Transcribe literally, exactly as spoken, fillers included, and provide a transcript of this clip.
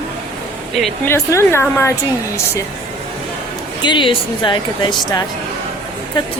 Evet, Mirasu'nun lahmacun yiyişi. Görüyorsunuz arkadaşlar. Katı.